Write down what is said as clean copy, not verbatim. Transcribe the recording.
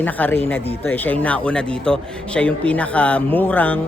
Pinaka-reyna dito eh. Siya yung nauna dito. Siya yung pinakamurang.